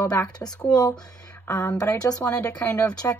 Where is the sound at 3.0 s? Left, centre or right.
Left.